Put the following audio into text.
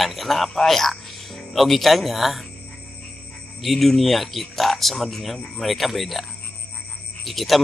Kenapa ya? Logikanya di dunia kita sama dunia mereka beda. Di kita.